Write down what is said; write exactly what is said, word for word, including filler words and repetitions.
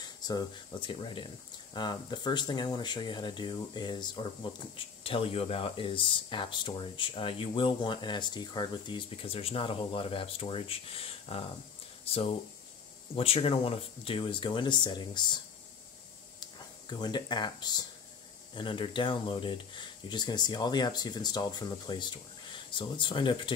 So let's get right in. Um, the first thing I want to show you how to do is, or will tell you about, is app storage. Uh, you will want an S D card with these because there's not a whole lot of app storage. Um, so what you're gonna wanna do is go into settings, go into apps, and under downloaded, you're just gonna see all the apps you've installed from the Play Store. So let's find a particular